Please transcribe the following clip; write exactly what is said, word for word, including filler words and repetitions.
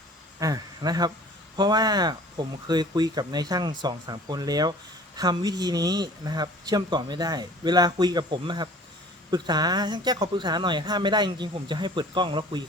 อ่ะนะครับ เพราะว่าผมเคยคุยกับนายช่างสองสามคนแล้วทำวิธีนี้นะครับ เชื่อมต่อไม่ได้ เวลาคุยกับผมนะครับ ปรึกษาช่างแจ็คขอปรึกษาหน่อย ถ้าไม่ได้จริงๆผมจะให้เปิดกล้องแล้วคุย